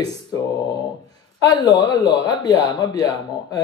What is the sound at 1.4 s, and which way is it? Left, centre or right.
Speech, centre.